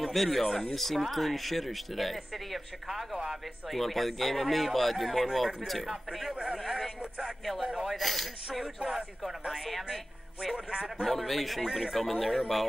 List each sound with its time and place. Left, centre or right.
0.0 s speech: centre
6.3 s speech: right
6.6 s speech: centre
7.0 s speech: right
7.8 s speech: centre
11.0 s speech: centre